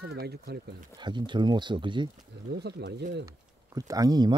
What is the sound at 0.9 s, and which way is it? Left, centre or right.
Speech, centre.